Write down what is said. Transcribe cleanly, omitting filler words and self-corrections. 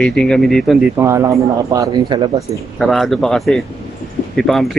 Waiting kami dito, dito nga lang kami nakaparking sa labas eh. Sarado pa kasi. Di pa kami.